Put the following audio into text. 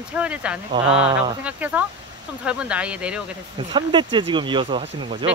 채워야 되지 않을까라고 생각해서 좀 젊은 나이에 내려오게 됐습니다. 3대째 지금 이어서 하시는 거죠? 네,